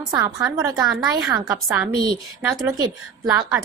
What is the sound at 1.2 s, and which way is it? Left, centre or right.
A woman's voice, centre.